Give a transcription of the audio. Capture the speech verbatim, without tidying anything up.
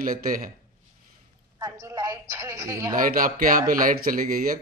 लेते हैं। हाँ जी, लाइट चली गई। लाइट आपके यहाँ पे लाइट चली गई है।